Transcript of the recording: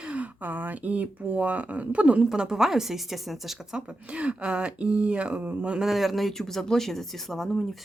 І ну, понапиваюся, естественно, це ж кацапи. І мене, наверное, YouTube заблочить за ці слова, ну мені все.